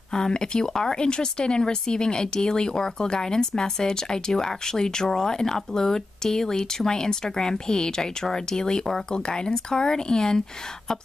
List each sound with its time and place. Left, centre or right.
0.1 s speech: centre